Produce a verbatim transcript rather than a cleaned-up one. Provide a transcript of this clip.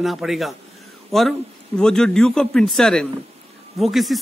पड़ेगा। और वो जो ड्यूक ऑफ विंडसर है वो किसी।